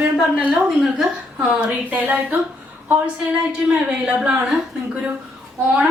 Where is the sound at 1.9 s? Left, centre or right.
Right.